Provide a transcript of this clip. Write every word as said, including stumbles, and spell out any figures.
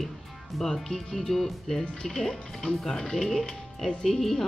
बाकी की जो इलास्टिक है हम काट देंगे। ऐसे ही हम।